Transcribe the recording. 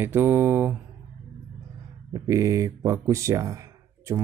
Itu lebih bagus ya.